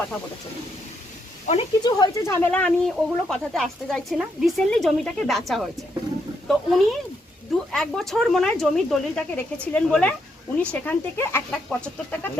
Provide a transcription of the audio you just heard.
কথা বলেছিলেন। অনেক কিছু হয়েছে ঝামেলা, আমি ওগুলো কথাতে আসতে চাইছি না। রিসেন্টলি জমিটাকে বেচা হয়েছে, তো উনি এক বছর মনে হয় জমির দলিলটাকে রেখেছিলেন বলে উনি সেখান থেকে 1,75,000 টাকা।